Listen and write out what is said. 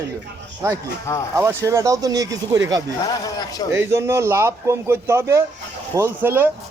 নাকি? হ্যাঁ। আবার সে বেটাও তো নিয়ে কিছু করে খাবি। হ্যাঁ, 100। এই জন্য লাভ কম করতে হবে হোলসেলে।